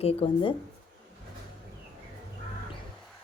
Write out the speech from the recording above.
Cake வந்து.